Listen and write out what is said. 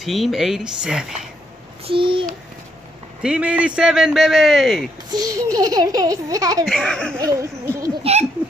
Team 87. Team 87, baby! Team 87, baby.